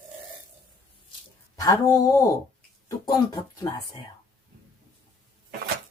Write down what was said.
바로 뚜껑 덮지 마세요.